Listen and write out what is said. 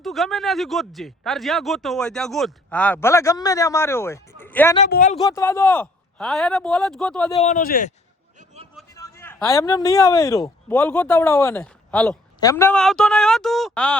તું ગમે ત્યાંથી ગોતજે, તારે જ્યાં ગોતવો હોય ત્યાં ગોત. હા, ભલે ગમે ત્યાં માર્યો હોય, એને બોલ ગોતવા દો. હા, એને બોલ જ ગોતવા દેવાનો છે. હા, એમને એમ નહીં આવે હીરો. બોલ ગોતાવડાવો એને. હાલો, એમને એમ આવતો નહીં હો તું. હા.